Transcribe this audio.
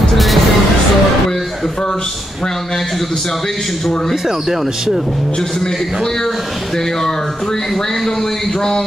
Today is going to start with the first round matches of the Salvation Tournament. He sound down the shit. Just to make it clear, they are three randomly drawn.